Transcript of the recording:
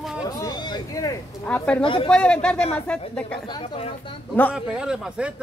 Ah, pero no se puede aventar de maceta. No voy a pegar de maceta.